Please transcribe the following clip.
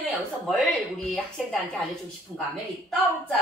여기서 뭘 우리 학생들한테 알려주고 싶은가 하면 이 倒자.